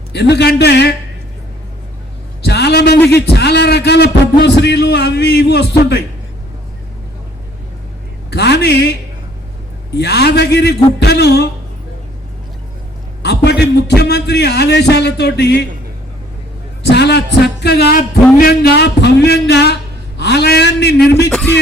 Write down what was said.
ఎందుకంటే చాలా మందికి చాలా రకాల పద్మశ్రీలు అవి ఇవి వస్తుంటాయి. కానీ యాదగిరి గుట్టను అప్పటి ముఖ్యమంత్రి ఆదేశాలతోటి చాలా చక్కగా, దివ్యంగా, భవ్యంగా ఆలయాన్ని నిర్మించి.